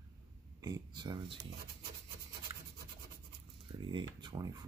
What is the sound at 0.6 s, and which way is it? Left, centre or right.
Speech, centre.